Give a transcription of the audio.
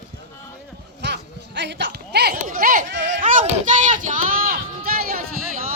가. 아이 됐다. 해! 해! 아 혼자 해야지. 아 혼자 해야지. 아.